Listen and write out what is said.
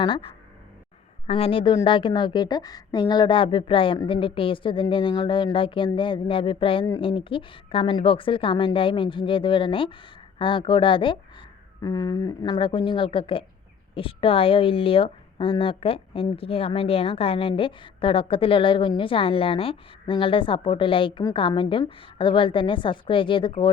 അങ്ങനെ ഇത് ഉണ്ടാക്കി നോക്കിയിട്ട് നിങ്ങളുടെ അഭിപ്രായം, ഇതിന്റെ ടേസ്റ്റ്, ഇതിന്റെ നിങ്ങളുടെ ഉണ്ടാക്കിയതിന്റെ ഇതിന്റെ അഭിപ്രായം എനിക്ക് കമൻറ്റ് ബോക്സിൽ കമൻറ്റായി മെൻഷൻ ചെയ്ത് വിടണേ. കൂടാതെ നമ്മുടെ കുഞ്ഞുങ്ങൾക്കൊക്കെ ഇഷ്ടമായോ ഇല്ലയോ എന്നൊക്കെ എനിക്ക് കമൻറ്റ് ചെയ്യണം. കാരണം എന്റെ തുടക്കത്തിലുള്ളൊരു കുഞ്ഞു ചാനലാണ്. നിങ്ങളുടെ സപ്പോർട്ട്, ലൈക്കും കമൻറ്റും അതുപോലെ തന്നെ സബ്സ്ക്രൈബ് ചെയ്ത്.